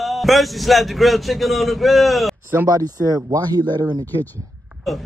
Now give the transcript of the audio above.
First you slap the grilled chicken on the grill. Somebody said, why he let her in the kitchen?